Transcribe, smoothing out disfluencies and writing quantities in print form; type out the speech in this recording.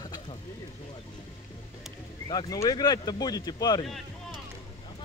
Так, ну вы играть-то будете, парни.